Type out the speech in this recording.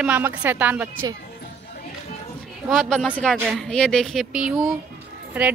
मामा के शैतान बच्चे बहुत बदमाशी कर रहे हैं। ये देखिए पीहू रेडी।